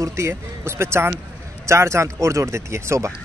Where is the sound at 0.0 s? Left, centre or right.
Right.